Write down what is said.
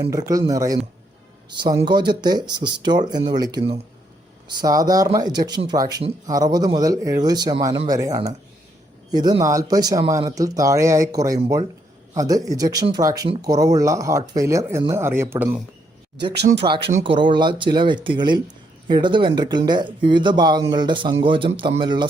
Ventricle നിറയുന്നു. സങ്കോചത്തെ systole എന്ന് വിളിക്കുന്നു. സാധാരണ ഇജക്ഷൻ ഫ്രാക്ഷൻ 60 മുതൽ 70% വരെയാണ്. ഇത് 40 ശതമാനത്തിൽ താഴെയായി കുറയുമ്പോൾ അത് ഇജക്ഷൻ ഫ്രാക്ഷൻ കുറവുള്ള ഹാർട്ട് ഫെയിലിയർ എന്ന് അറിയപ്പെടുന്നു. ഇജക്ഷൻ ഫ്രാക്ഷൻ കുറവുള്ള ചില വ്യക്തികളിൽ ഇടത് വെൻട്രിക്കിളിൻ്റെ വിവിധ ഭാഗങ്ങളുടെ സങ്കോചം തമ്മിലുള്ള